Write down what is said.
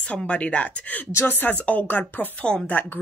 Somebody that just as how God performed that.